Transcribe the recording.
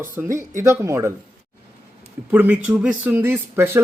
వస్తుంది. ఇదొక మోడల్. ఇప్పుడు మీకు చూపిస్తుంది స్పెషల్.